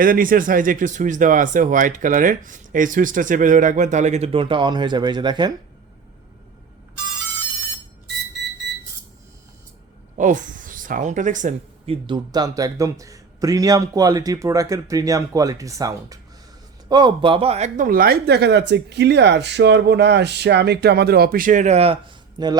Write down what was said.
এদের নিচের সাইজে একটু সুইচ দেওয়া আছে হোয়াইট কালারের, এই সুইচটা চেপে ধরে রাখবেন, তাহলে কিন্তু ড্রোনটা অন হয়ে যাবে। এই যে দেখেন, ওফ, সাউন্ডটা দেখছেন কি দুর্দান্ত, একদম প্রিমিয়াম কোয়ালিটি প্রোডাক্টের প্রিমিয়াম কোয়ালিটির সাউন্ড। ও বাবা, একদম লাইভ দেখা যাচ্ছে, ক্লিয়ার, সর্বনাশ। আমি একটু আমাদের অফিসের।